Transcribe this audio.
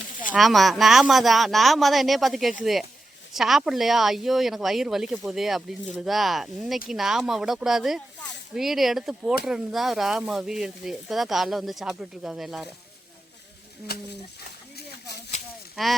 ஆமாம், நாமா தான் என்னைய பார்த்து கேட்குது, சாப்பிடலையா, ஐயோ எனக்கு வயிறு வலிக்க போதே அப்படின்னு சொல்லுதா. இன்னைக்கு நாம விடக்கூடாது, வீடு எடுத்து போட்டுருன்னு தான் ராமா வீடு எடுத்துட்டு இப்போ தான் காலைல வந்து சாப்பிட்டுட்டு இருக்காங்க எல்லாரும். ம். ஆ.